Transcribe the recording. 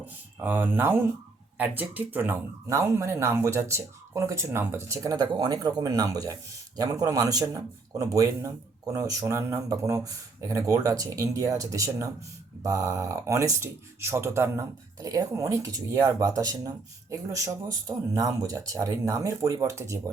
Noun, adjective, pronoun. Noun মানে নাম বোঝাচ্ছে, কোনো কিছুর নাম বোঝাচ্ছে। এখানে দেখো অনেক রকমের নাম বোঝায়, যেমন কোনো মানুষের নাম, কোনো বইয়ের নাম, কোনো সোনার নাম, বা কোনো এখানে গোল্ড আছে, ইন্ডিয়া আছে দেশের নাম, বা অনেস্টি সততার নাম। তাহলে এরকম অনেক কিছু, এয়ার বাতাসের নাম, এগুলো সমস্ত নাম বোঝাচ্ছে। আর এই নামের পরিবর্তে যে বসে।